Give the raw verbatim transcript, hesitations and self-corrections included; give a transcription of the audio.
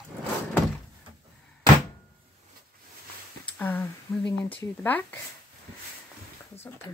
Uh, moving into the back, close up the